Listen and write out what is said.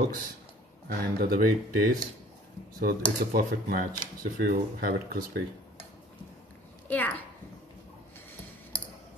Looks and the way it tastes, so it's a perfect match. So if you have it crispy. Yeah.